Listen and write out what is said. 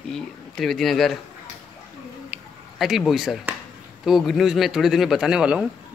त्रिवेदी नगर, actually Boisar. तो वो good news मैं थोड़ी देर में बताने वाला हूँ।